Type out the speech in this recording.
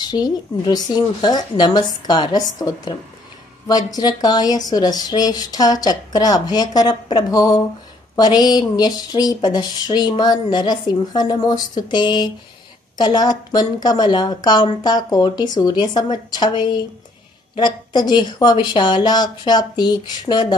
Shri Nrusimha नमस्कार स्तोत्रम्। वज्रकाय सुरश्रेष्ठा चक्र अभयकर प्रभो वरेण्य श्रीपद श्रीमान् नरसिंह नमोऽस्तु ते। कलात्मन् कमलाकान्ता कोटिसूर्यसमच्छवे रक्तजिह्व विशालाक्ष तीक्ष्ण।